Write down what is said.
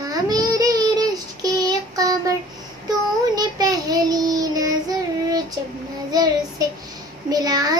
मेरे रश्के क़मर तूने पहली नज़र, जब नज़र से मिला।